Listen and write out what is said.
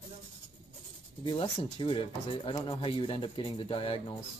It'd be less intuitive, because I don't know how you would end up getting the diagonals.